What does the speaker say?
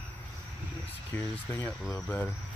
Secure this thing up a little better.